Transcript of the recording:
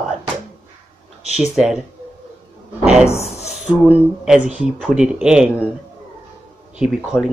She said as soon as he put it in, he be calling.